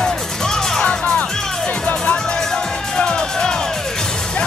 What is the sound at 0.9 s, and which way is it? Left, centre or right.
Music, left.